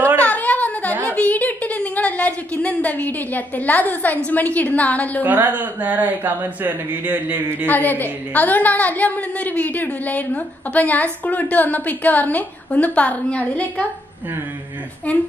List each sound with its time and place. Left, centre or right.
0.2 s a sound: left
5.2 s speech: right
7.6 s a woman's voice: left
15.1 s a woman's voice: centre